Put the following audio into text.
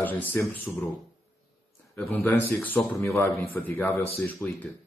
Sempre sobrou. Abundância que só por milagre infatigável se explica.